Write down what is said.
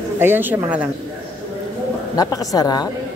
Ayan siya mga lang. Napakasarap.